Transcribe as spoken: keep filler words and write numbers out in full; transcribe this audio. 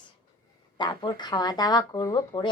তারপর খাওয়া দাওয়া করবো, করে।